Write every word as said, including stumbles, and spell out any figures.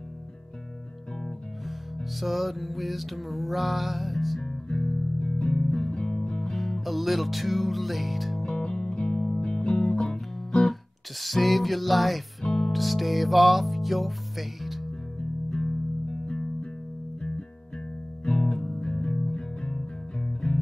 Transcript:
Sudden wisdom arrives a little too late to save your life, to stave off your fate.